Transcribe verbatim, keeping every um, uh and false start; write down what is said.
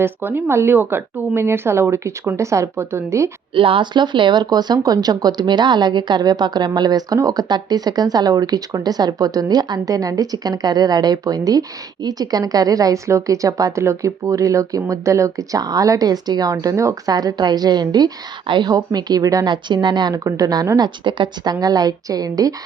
వేసుకొని మళ్ళీ ఒక టూ మినిట్స్ అలా ఉడికించుకుంటే సరిపోతుంది. లాస్ట్లో ఫ్లేవర్ కోసం కొంచెం కొత్తిమీర అలాగే కరివేపాకు రెమ్మలు వేసుకొని ఒక థర్టీ సెకండ్స్ అలా ఉడికించుకుంటే సరిపోతుంది. అంతేనండి, chicken curry ready అయిపోయింది. ఈ చికెన్ కర్రీ రైస్లోకి, చపాతీలోకి, పూరీలోకి, ముద్దలోకి చాలా టేస్టీగా ఉంటుంది. ఒకసారి ట్రై చేయండి. I hope మీకు ఈ వీడియో నచ్చిందని అనుకుంటున్నాను. నచ్చితే ఖచ్చితంగా లైక్ చేయండి.